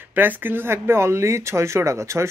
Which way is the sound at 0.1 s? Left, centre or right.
Right.